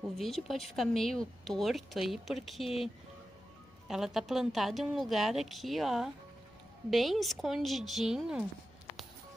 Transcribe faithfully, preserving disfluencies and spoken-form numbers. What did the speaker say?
O vídeo pode ficar meio torto aí, porque ela tá plantada em um lugar aqui, ó, bem escondidinho.